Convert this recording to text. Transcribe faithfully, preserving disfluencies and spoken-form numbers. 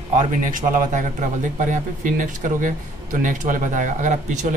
और भी नेक्स्ट वाला बताएगा ट्रबल, देख पा रहे हैं यहाँ पे। फिर नेक्स्ट करोगे तो नेक्स्ट वाले बताएगा। अगर आप पीछे वाले।